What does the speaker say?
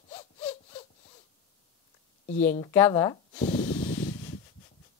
Y en cada.